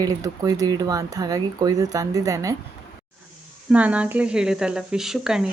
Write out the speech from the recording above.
ಹೇಳಿದ್ದು ಕೊಯ್ದು ಇಡುವ ಅಂತ, ಹಾಗಾಗಿ ಕೊಯ್ದು ತಂದಿದ್ದೇನೆ. ನಾನಾಗಲೇ ಹೇಳಿದಲ್ಲ ವಿಷುಕಣಿ.